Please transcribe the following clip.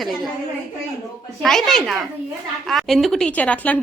అయిపోయిందా? ఎందుకు టీచర్ అట్లా?